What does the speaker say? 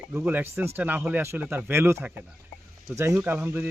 Google অ্যাডসেন্সটা না হলে আসলে তার ভ্যালু থাকে না। তো যাই হোক, আলহামদুলিল্লাহ।